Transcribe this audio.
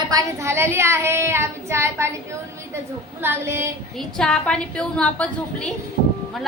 पाणी झालेली आहे. आम्ही चाय पाणी पिऊन मी इथं झोपू लागले. ही चहा पाणी पिऊन वापस झोपली. म्हणलं.